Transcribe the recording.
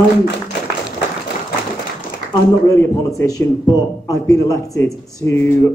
I'm not really a politician, but I've been elected to